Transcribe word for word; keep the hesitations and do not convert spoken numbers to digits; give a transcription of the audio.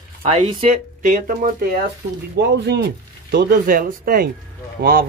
Aí você tenta manter elas tudo igualzinho. Todas elas têm uma.